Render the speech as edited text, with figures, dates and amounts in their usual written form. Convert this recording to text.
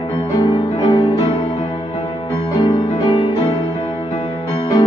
(no speech)